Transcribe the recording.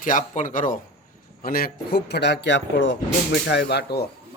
આપ પણ કરો અને ખૂબ ફટાકિયા ફોડો, ખૂબ મીઠાઈ બાટો.